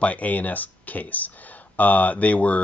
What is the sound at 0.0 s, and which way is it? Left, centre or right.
Speech, left.